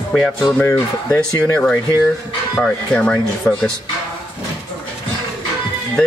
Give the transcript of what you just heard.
We have to remove this unit right here. All right, camera, I need you to focus.